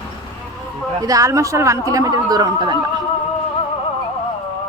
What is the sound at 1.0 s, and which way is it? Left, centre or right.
Speech, right.